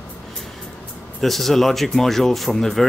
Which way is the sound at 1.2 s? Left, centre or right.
Centre.